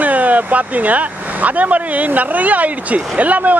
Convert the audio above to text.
பார்த்தீங்க. அதே மாதிரி நிறைய ஆயிடுச்சு எல்லாமே.